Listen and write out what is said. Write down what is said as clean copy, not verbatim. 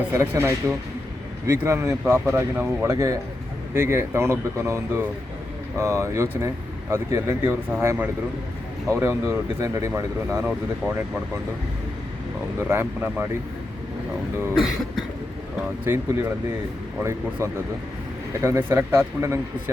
Selection ಆಯಿತು. ವಿಗ್ರಹನ ಪ್ರಾಪರಾಗಿ ನಾವು ಒಳಗೆ ಹೇಗೆ ತಗೊಂಡೋಗ್ಬೇಕು ಅನ್ನೋ ಒಂದು ಯೋಚನೆ. ಅದಕ್ಕೆ L&T ಅವರು ಸಹಾಯ ಮಾಡಿದರು. ಅವರೇ ಒಂದು ಡಿಸೈನ್ ರೆಡಿ ಮಾಡಿದರು. ನಾನು ಅವ್ರ ಜೊತೆ ಕೋಆರ್ಡಿನೇಟ್ ಮಾಡಿಕೊಂಡು ಒಂದು ರ್ಯಾಂಪ್ನ ಮಾಡಿ ಒಂದು ಚೈನ್ ಪುಲಿಗಳಲ್ಲಿ ಒಳಗೆ ಕೂರಿಸುವಂಥದ್ದು. ಯಾಕಂದರೆ ಸೆಲೆಕ್ಟ್ ಆದ ಕೂಡಲೇ ನಂಗೆ ಖುಷಿ.